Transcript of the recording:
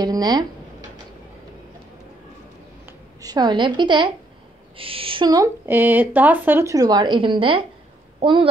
Yerine. Şöyle bir de şunun daha sarı türü var elimde. Onu da